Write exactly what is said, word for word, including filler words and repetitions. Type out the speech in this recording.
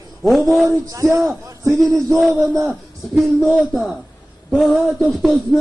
Говорить вся цивілізована спільнота. Багато хто знає.